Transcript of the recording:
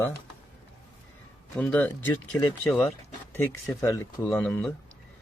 Bunda cırt kelepçe var. Tek seferlik kullanımlı.